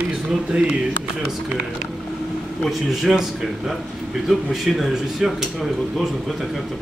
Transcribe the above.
Изнутри женское, очень женское, да, и вдруг мужчина-режиссер, который вот должен в это как-то.